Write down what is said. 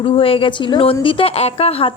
হয়ে গেছিল। নন্দিতা একা হাতে।